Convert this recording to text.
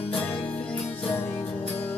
Make things any worse.